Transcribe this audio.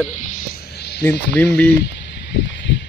Plinth beam भी।